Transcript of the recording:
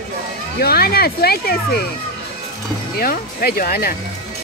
Joana, suéltese. ¿Vio? Ve, Joana.